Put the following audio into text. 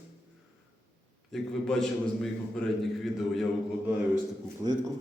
Як ви бачили з моїх попередніх відео, я укладаю ось таку плитку.